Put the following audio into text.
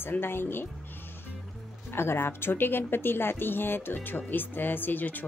पसंद आएंगे। अगर आप छोटे गणपति लाती हैं तो इस तरह से जो।